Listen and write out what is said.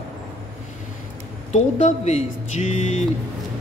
Toda vez de.